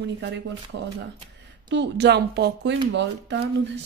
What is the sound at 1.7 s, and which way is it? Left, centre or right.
Speech, right.